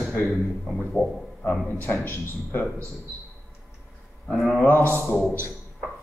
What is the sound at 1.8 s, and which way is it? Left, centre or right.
Speech, left.